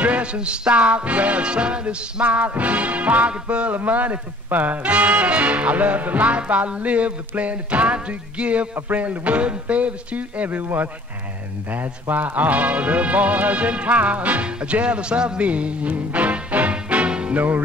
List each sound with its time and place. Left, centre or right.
0.0 s music: right
2.2 s speech: right
14.4 s music: right